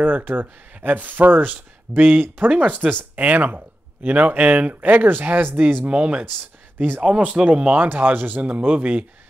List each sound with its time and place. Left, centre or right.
0.0 s speech: right
5.9 s speech: right
7.9 s speech: right
8.4 s speech: right